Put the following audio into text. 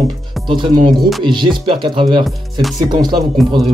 D'entraînement en groupe et j'espère qu'à travers cette séquence-là, vous comprendrez.